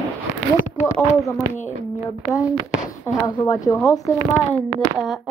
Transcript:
Just put all the money in your bank and I also watch your whole cinema and.